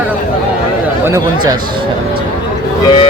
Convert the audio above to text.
49।